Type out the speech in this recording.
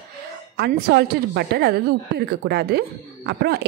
Unsalted butter, அதாவது உப்பு இருக்கக்கூடாது. அப்புறம்.